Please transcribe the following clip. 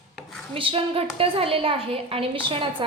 मिश्रण घट्ट झालेलं आहे आणि मिश्रणाचा